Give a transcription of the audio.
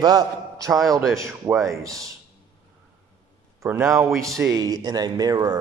Up childish ways. For now we see in a mirror.